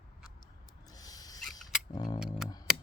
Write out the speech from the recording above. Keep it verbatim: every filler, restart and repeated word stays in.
어.